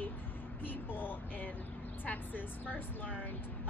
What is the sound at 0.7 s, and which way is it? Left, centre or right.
Speech, left.